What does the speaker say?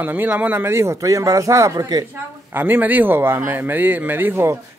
Cuando a mí la mona me dijo, estoy embarazada, porque a mí me dijo, va, me dijo,